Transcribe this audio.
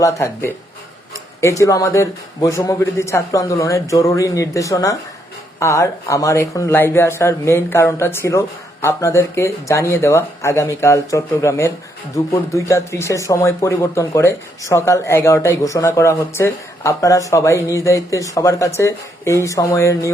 থাকবে। এই ছিল আমাদের বৈষম্য বিরোধী ছাত্র আন্দোলনের জরুরি নির্দেশনা। আর আমার এখন লাইভে আসার মেইন কারণটা ছিল আপনাদেরকে জানিয়ে দেওয়া, আগামীকাল চট্টগ্রামের দুপুর 2টা 30-এর সময় পরিবর্তন করে সকাল 11টায় ঘোষণা করা হচ্ছে। আপনারা সবাই নিজ দায়িত্বে সবার কাছে এই সময়ের।